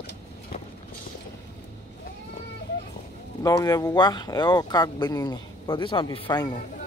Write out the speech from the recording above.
Ne ọ mwẹ vbe uwa, ẹ ọ ka gbe nini, but this one be fine o.